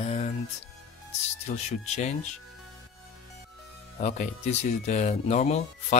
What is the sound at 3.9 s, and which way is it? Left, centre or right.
Speech, left.